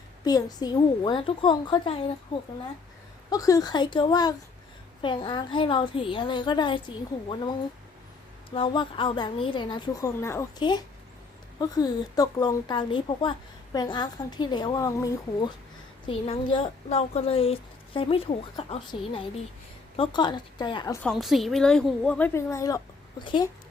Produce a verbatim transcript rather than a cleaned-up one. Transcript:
เปลี่ยนสีหูนะทุกคนเข้าใจนะถูกนะ ก็คือใครจะว่า fan art ให้เราสีอะไรก็ได้สีหูนะมั้ง เราว่าเอาแบบนี้เลยนะทุกคนนะโอเค ก็คือตกลงตามนี้เพราะว่า fan art ครั้งที่แล้วว่ามันมีหู สีนังเยอะเราก็เลยใจไม่ถูกก็เอาสีไหนดี แล้วก็ตัดสินใจเอาสองสีไปเลยหูอะไม่เป็นไรหรอกโอเค